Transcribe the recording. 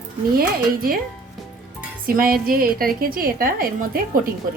নিয়ে এই যে সিমাইয়ের যে এটা রেখেছি, এটা এর মধ্যে কোটিং করে।